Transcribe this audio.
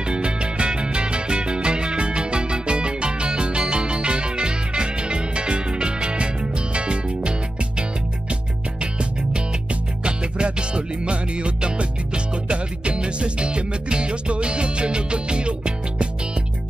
Κάθε βράδυ στο λιμάνι όταν πέφτει το σκοτάδι και με ζέστη και με κρύο στο υγρό ξενοδοχείο.